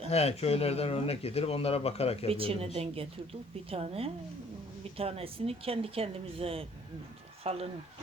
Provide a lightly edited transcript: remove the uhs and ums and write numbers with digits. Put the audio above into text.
He, köylerden örnek getirip onlara bakarak yapıyordunuz. Biçineden getirdik bir tane. Bir tanesini kendi kendimize halın.